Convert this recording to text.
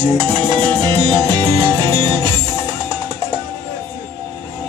(no speech)